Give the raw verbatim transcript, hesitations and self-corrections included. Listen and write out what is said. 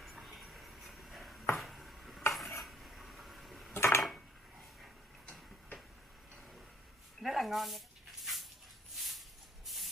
Rất là ngon nha.